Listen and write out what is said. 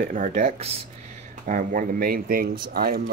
In our decks. One of the main things I am